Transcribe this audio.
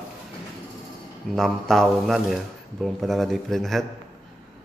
6 tahunan ya, belum pernah ganti printhead.